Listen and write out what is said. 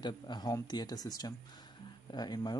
Up a home theater system in my